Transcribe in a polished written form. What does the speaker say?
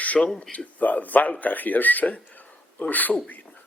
W walkach jeszcze Szubin.